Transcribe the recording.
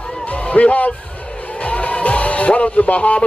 We have one of the Bahamas.